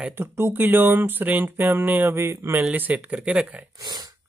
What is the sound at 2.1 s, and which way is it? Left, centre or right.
Speech, right.